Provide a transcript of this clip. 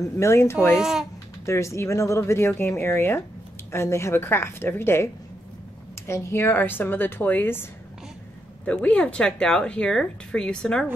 Million toys. There's even a little video game area, and they have a craft every day. And here are some of the toys that we have checked out here for use in our